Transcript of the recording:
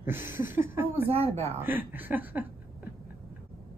What was that about?